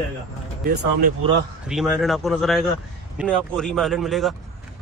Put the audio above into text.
ये सामने पूरा रीम आइलैंड आपको नजर आएगा, आपको रीम आइलैंड मिलेगा।